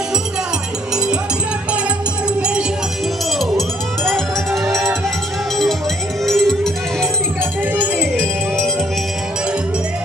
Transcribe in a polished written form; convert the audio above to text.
Lugares. Vamos preparar para o beija-flor. Prepara para o beija-flor, hein? Pra gente ficar bem bonito.